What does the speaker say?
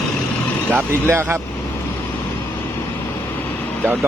ดับอีกแล้วครับ เจ้า